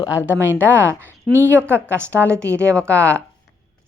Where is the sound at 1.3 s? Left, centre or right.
Right.